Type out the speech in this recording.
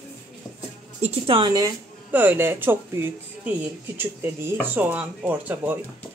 2 tane böyle çok büyük değil, küçük de değil, soğan orta boy.